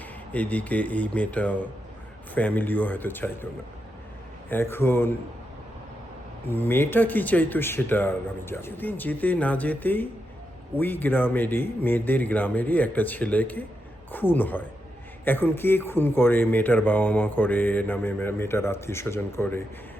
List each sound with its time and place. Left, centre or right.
0.3 s speech: centre
4.4 s speech: centre
6.5 s speech: centre